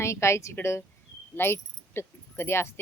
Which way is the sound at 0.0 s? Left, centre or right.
Left.